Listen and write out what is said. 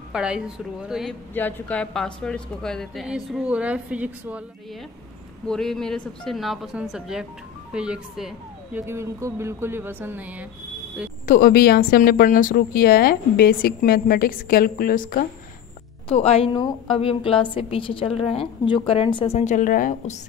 पढ़ाई से शुरू हो रहा है। तो ये जा चुका है पासवर्ड, इसको कर देते हैं। ये शुरू हो रहा है फिजिक्स वाला। ये बोल रही है मेरे सबसे नापसंद सब्जेक्ट फिजिक्स से, जो कि उनको बिल्कुल भी पसंद नहीं है। तो अभी यहाँ से हमने पढ़ना शुरू किया है basic mathematics calculus का। तो I know अभी हम क्लास से पीछे चल रहे हैं, जो करंट सेशन चल रहा है उससे।